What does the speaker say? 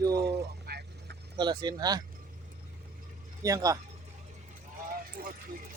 อยู่ กาฬสินธุ์ฮะ อิหยังก่อ